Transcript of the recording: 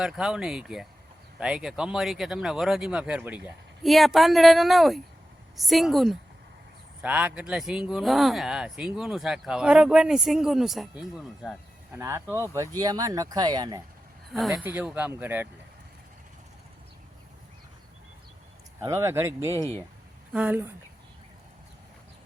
ખાવ ને ઈ કે તો ઈ કે કમર ઈ કે તમને વરદીમાં ફેર પડી જાય. એ આ પાંદડાનું ના હોય, સિંગુનું. શાક એટલે સિંગુનું ને, હા, સિંગુનું શાક ખાવાનું. હરગવાની સિંગુનું શાક. સિંગુનું શાક. અને આ તો ભજીયામાં નખાય આને, મેથી જેવું કામ કરે એટલે. હાલો હવે ઘડીક બેહીએ. હાલો હાલો.